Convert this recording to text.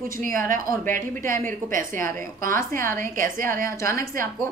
कुछ नहीं आ रहा है और बैठे बिठाए मेरे को पैसे आ रहे हैं। कहाँ से आ रहे हैं, कैसे आ रहे हैं, अचानक से आपको।